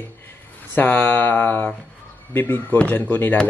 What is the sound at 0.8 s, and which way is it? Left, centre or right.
Speech, left.